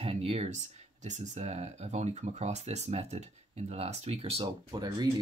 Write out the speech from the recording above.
10 years. This is I've only come across this method in the last week or so, but I really